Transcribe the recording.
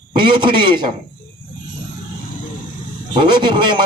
PhD చేశాం. రోజు 20 మంది.